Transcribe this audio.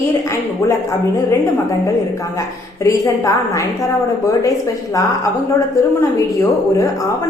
And உலக் அப்படின்னு ரெண்டு மகன்கள் இருக்காங்க. ரீசெண்டா நயன்தாராவோட பர்த்டே ஸ்பெஷலா அவங்களோட திருமண வீடியோ ஒரு ஆவண.